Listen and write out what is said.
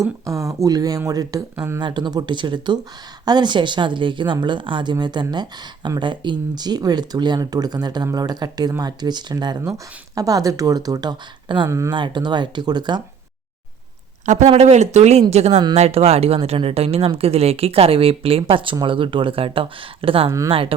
ഉലുവയും കൂടി ഇട്ട് നന്നായിട്ടൊന്ന് പൊട്ടിച്ചെടുത്തു. അതിനുശേഷം അതിലേക്ക് നമ്മൾ ആദ്യമേ തന്നെ നമ്മുടെ ഇഞ്ചി വെളുത്തുള്ളിയാണ് ഇട്ട് കൊടുക്കുന്നത് കേട്ടോ. നമ്മളവിടെ കട്ട് ചെയ്ത് മാറ്റി വെച്ചിട്ടുണ്ടായിരുന്നു. അപ്പോൾ അതിട്ട് കൊടുത്തു കേട്ടോ. നന്നായിട്ടൊന്ന് വഴറ്റി കൊടുക്കാം. അപ്പോൾ നമ്മുടെ വെളുത്തുള്ളി ഇഞ്ചിയൊക്കെ നന്നായിട്ട് വാടി വന്നിട്ടുണ്ട് കേട്ടോ. ഇനി നമുക്കിതിലേക്ക് കറിവേപ്പിലയും പച്ചമുളകും ഇട്ട് കൊടുക്കാം കേട്ടോ. എന്നിട്ട് നന്നായിട്ട്